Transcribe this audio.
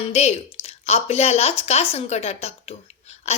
देव आपल्यालाच का संकटात टाकतो?